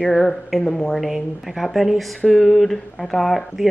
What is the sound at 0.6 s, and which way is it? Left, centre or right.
A woman's voice, centre.